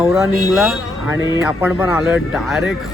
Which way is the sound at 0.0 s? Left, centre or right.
Centre.